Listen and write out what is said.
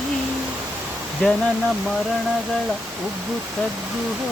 ಜನನ ಮರಣಗಳ ಉಗ್ಗು ತಗ್ಗು.